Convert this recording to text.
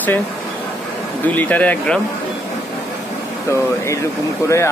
2 লিটারে 1 গ্রাম। তো এইরকম করে।